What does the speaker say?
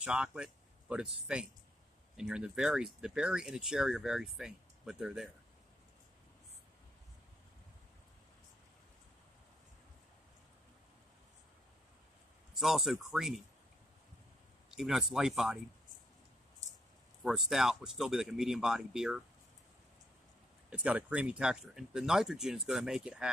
Chocolate, but it's faint. And here in the berries, the berry and the cherry are very faint, but they're there. It's also creamy, even though it's light-bodied for a stout, would still be like a medium-bodied beer. It's got a creamy texture, and the nitrogen is going to make it have